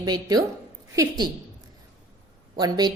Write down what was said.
By 2 15. 1 by.